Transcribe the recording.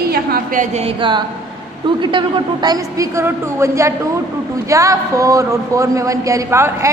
यहाँ पे आ जाएगा। 2 की टेबल को 2 टाइम स्पीक करो, 2 1 जा 2, 2 2 जा 4 और 4 में 1 कैरी पावर।